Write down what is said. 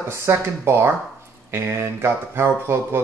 A second bar and got the PowerPro plug.